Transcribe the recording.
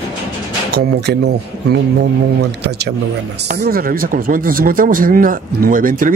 Como que no está echando ganas. Amigos de Revisa con los Guantes, nos encontramos en una nueva entrevista.